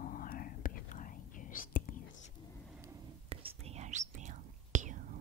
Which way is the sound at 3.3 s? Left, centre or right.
Right.